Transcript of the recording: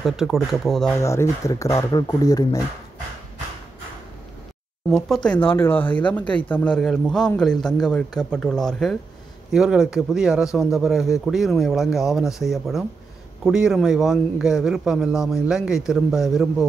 பெற்றுக் கொடுக்கப் போவதாக அறிவித்திருக்கிறார்கள் குடியுரிமை. 35 ஆண்டுகளாக இலங்கை தமிழர்கள் முகாம்களில் தங்க வைக்கப்பட்டுள்ளார்கள். இவர்களுக்கு புதிய அரசு வந்த பிறகு குடியுரிமை வழங்க ஆவண செய்யப்படும். குடியுரிமை வாங்க விருப்பமில்லாமல் இலங்கை திரும்ப.